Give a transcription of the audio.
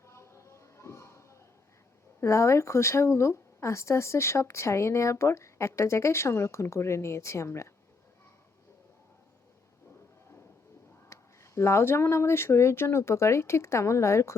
লাউয়ের খোসাগুলো আস্তে আস্তে সব ছাড়িয়ে নেওয়ার পর একটা জায়গায় সংরক্ষণ করে নিয়েছি আমরা। লাউ যেমন আমাদের শরীরের জন্য উপকারী, ঠিক তেমন লাউয়ের।